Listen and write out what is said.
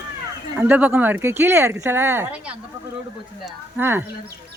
அந்த பக்கமாக இருக்குது, கீழே இருக்குது சிலை. அந்த பக்கம் ரோடு போச்சுல. ஆ.